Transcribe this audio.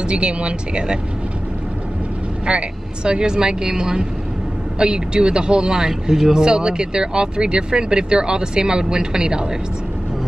Let's do game one together. All right, so here's my game one. Oh, you do the whole line. You do the whole line? So look, they're all three different, but if they're all the same, I would win $20.